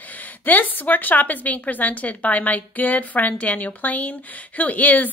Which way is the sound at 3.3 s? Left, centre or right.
Left.